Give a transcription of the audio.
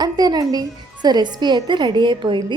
అంతేనండి. So recipe అయితే ready అయిపోయింది.